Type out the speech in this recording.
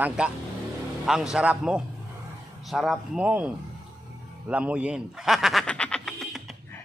Langka. Ang sarap mo. Sarap mong lamuyin.